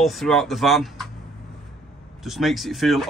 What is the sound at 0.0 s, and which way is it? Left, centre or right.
Speech, centre.